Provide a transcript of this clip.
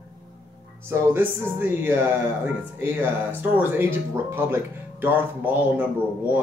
So this is the, I think it's Star Wars Age of the Republic, Darth Maul #1.